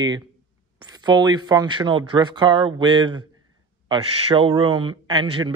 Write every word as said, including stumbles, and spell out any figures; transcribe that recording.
Fully functional drift car with a showroom engine.